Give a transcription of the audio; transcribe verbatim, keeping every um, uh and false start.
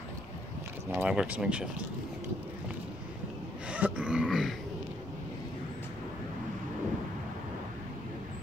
Because now I work swing shift.